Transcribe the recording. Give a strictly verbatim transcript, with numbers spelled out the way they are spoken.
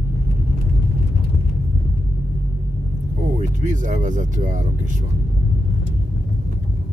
Ó, itt vízelvezető árok is van.